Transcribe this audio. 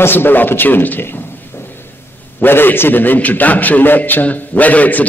Possible opportunity, whether it's in an introductory lecture, whether it's at